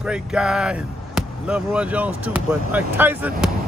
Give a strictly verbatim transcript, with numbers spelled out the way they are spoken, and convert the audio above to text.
Great guy, and love Roy Jones too, but Mike Tyson.